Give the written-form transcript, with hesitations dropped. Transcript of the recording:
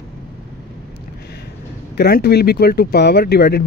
Current will be equal to power divided